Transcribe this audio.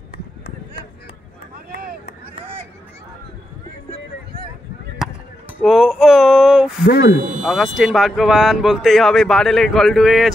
ও ও গোল। Augustine ভাগ্যবান বলতেই হবে, বারে লেগে গোল ঢুকে গেছে।